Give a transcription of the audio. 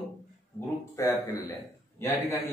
Group तयार केलेले आहे. या ठिकाणी.